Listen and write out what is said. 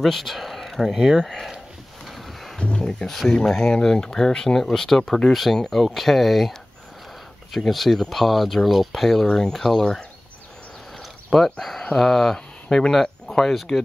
Harvest right here. You can see my hand in comparison, it was still producing okay, but you can see the pods are a little paler in color, but maybe not quite as good.